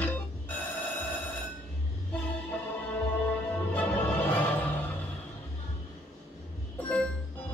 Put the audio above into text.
(no speech)